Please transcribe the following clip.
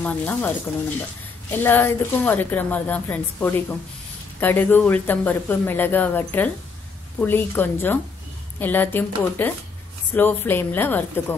சாமான்லாம் வறுக்கணும். நம்ம எல்லா இதுக்கும் வறுக்கிற மாதிரி தான் ஃப்ரெண்ட்ஸ். பொடிக்கும் கடுகு, உளுத்தம்பருப்பு, மிளகாய் வற்றல், புளி கொஞ்சம் எல்லாத்தையும் போட்டு ஸ்லோ ஃப்ளேமில் வறுத்துக்கோங்க.